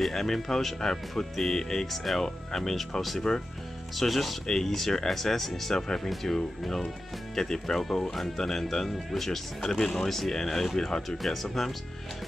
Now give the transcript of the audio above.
The admin pouch, I have put the AXL admin pouch zipper, so it's just a easier access instead of having to, get the Velcro undone and done, which is a little bit noisy and a little bit hard to get sometimes.